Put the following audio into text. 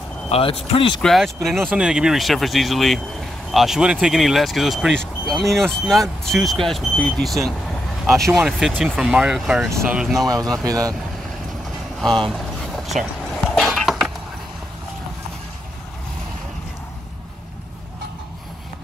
It's pretty scratched, but I know something that can be resurfaced easily. She wouldn't take any less because it was pretty, I mean, it was not too scratched, but pretty decent. She wanted 15 for Mario Kart, so there's no way I was gonna pay that. Sorry.